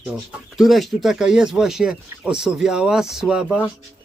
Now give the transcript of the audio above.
No. Któraś tu taka jest właśnie osowiała, słaba.